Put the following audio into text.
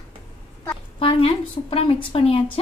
பாருங்க, சூப்பராக மிக்ஸ் பண்ணியாச்சு.